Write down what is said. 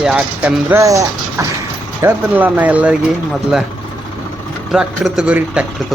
ಯಾಕಂದ್ರೆ ಹೇಳ್ತೀನಲ್ಲ ನಾ ಎಲ್ಲರಿಗೆ, ಮೊದ್ಲು ಟ್ರ್ಯಾಕ್ಟರ್ ತಗೋರಿ, ಟ್ರ್ಯಾಕ್ಟರ್.